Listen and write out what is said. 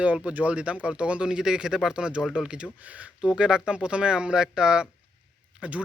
অল্প জল দিতাম, কারণ তখন তো নিজে থেকে খেতে পারতো না জল টল কিছু। তো ওকে রাখতাম প্রথমে আমরা একটা ঝুড়ি।